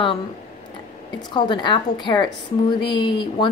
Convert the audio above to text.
It's called an apple carrot smoothie.